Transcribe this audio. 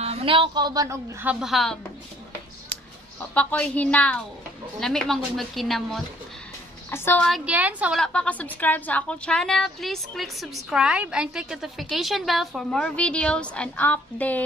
Muna akong kauban og habhab. Papakoy hinaw. Lami man gud magkinamot. So again, sa wala pa ka-subscribe sa akong channel, please click subscribe and click the notification bell for more videos and updates.